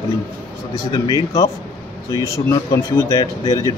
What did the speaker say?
So this is the male calf. So you should not confuse that there is a